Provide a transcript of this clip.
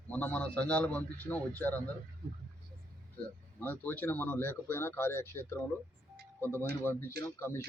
మొన్న మనం సంఘాలు పంపించినాం, వచ్చారు అందరూ. మనకు తోచిన మనం లేకపోయినా కార్యక్షేత్రంలో కొంతమందిని పంపించినాం. కమిషన్.